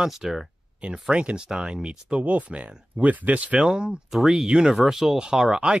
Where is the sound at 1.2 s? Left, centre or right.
Right.